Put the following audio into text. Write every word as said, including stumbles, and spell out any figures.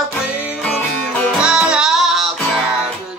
Thing through the night outside the